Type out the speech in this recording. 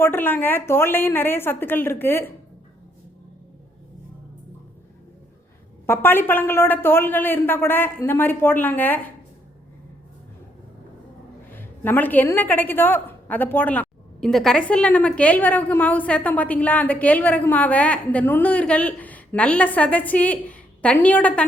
போட்டுடலாங்க. தோல்லையும் நிறைய சத்துக்கள் இருக்குது. பப்பாளி பழங்களோட தோல்கள் இருந்தால் கூட இந்த மாதிரி போடலாங்க. நம்மளுக்கு என்ன கிடைக்குதோ அதை போடலாம். இந்த கரைசலில் நம்ம கேழ்வரகு மாவு சேர்த்தோம் பார்த்தீங்களா? அந்த கேழ்வரகு மாவை இந்த நுண்ணுயிர்கள் நல்லா சதைச்சி தண்ணியோட.